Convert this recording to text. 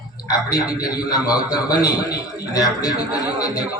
આપણી દીકરીઓના માવતર બની અને આપણી દીકરીઓને.